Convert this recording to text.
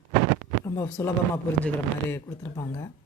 ரொம்ப சுலபமாக புரிஞ்சுக்கிற மாதிரி கொடுத்துருப்பாங்க.